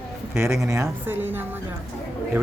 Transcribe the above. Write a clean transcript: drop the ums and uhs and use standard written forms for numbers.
പേരെങ്ങനെയാ? Selinamma John.